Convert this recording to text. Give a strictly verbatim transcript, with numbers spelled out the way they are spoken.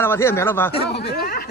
เราประเทศแม่เรามา